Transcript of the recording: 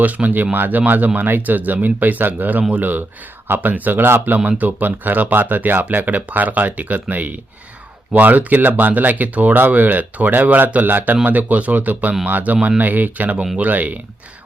दोष म्हणजे माझं माझं म्हणायचं, जमीन, पैसा, घर, मुलं, आपण सगळं आपलं म्हणतो, पण खरं पाहता ते आपल्याकडे फार काळ टिकत नाही. वाळूत किल्ला बांधला की थोड्या वेळात तो लाटांमध्ये कोसळतो, पण माझं म्हणणं हे क्षणभंगुर आहे.